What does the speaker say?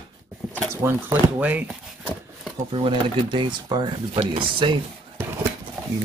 It's one click away. Hope everyone had a good day so far. Everybody is safe. You